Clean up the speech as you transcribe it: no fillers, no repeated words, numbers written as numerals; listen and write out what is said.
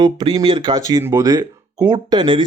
Premier காட்சியின் போது கூட்ட.